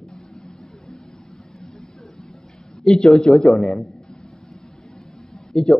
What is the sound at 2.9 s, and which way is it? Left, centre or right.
Speech, centre.